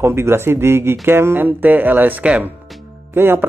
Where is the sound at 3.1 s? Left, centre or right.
Right.